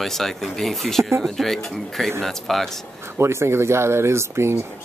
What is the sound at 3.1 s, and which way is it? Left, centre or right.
Speech, right.